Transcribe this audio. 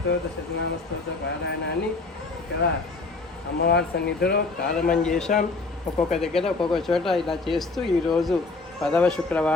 స్తోత్ర శతనామ స్తోత్ర పారాయణాన్ని ఇక్కడ అమ్మవారి సన్నిధిలో ప్రారంభం చేశాం. ఒక్కొక్క దగ్గర ఒక్కొక్క చోట ఇలా చేస్తూ ఈరోజు 10వ శుక్రవారం.